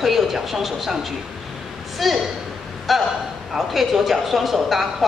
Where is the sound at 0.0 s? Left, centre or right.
Centre.